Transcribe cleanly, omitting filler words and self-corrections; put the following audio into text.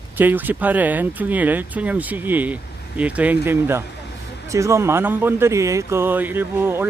제68회 현충일 추념식이 거행됩니다. 지금 많은 분들이 그 일부.